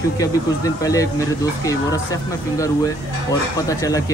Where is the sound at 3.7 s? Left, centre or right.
Centre.